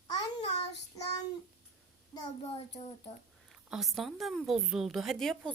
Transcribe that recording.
Anne aslan da bozuldu. Aslan da mı bozuldu? Hadi yap o.